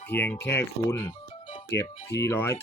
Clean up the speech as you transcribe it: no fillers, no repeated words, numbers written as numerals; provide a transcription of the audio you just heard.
เพียงแค่คุณเก็บ P100